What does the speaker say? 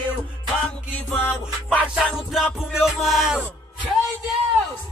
Vamos que vamos, marcha no trampo, meu mano. Fé em Deus!